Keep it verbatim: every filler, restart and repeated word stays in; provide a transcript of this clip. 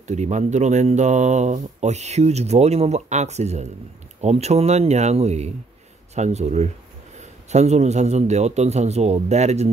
들이 만들어낸다. A huge volume of oxygen. 엄청난 양의 산소를. 산소는 산소인데 어떤 산소? That is.